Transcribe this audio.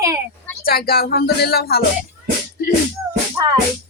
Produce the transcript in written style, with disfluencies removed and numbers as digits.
যাক, আলহামদুলিল্লাহ ভালো। ভাই।